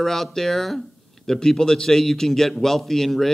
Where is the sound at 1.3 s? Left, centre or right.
Centre.